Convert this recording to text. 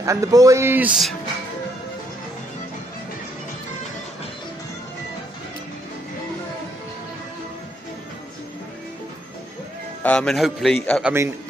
And the boys. And hopefully, I mean,